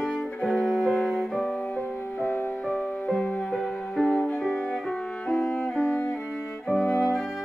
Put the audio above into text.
(no speech)